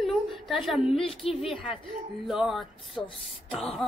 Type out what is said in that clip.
Know that the Milky Way has lots of stars.